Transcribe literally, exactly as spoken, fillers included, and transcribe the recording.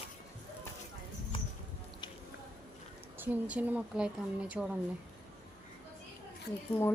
చిన్న చిన్న మొక్కలు అయితే అన్నీ చూడండి. మూడు.